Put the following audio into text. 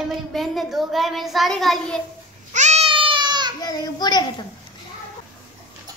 मेरी बहन ने दो गाय मैंने सारे खा लिए। ये देखो पूरे खत्म।